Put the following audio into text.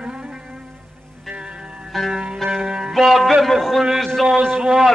Babê min xulîsan siwar.